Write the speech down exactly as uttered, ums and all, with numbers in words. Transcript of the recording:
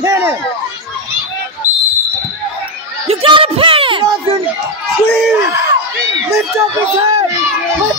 Pin him. You gotta pin him! Squeeze! Lift up his head! Lift